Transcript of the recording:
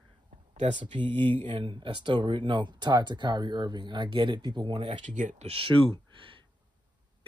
That's a PE, and that's still, you know, tied to Kyrie Irving. And I get it. People want to actually get the shoe.